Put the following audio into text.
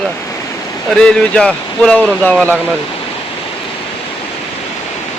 रेल्वेच्या पुलावरून जावं लागणार आहे.